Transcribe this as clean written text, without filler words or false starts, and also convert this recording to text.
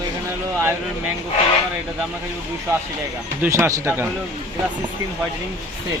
এখানে হলো আয়ুরের mango flavour, এটা দাম রাখা যাবে 280 টাকা। 280 টাকা। তারপর হলো glass skin whitening set.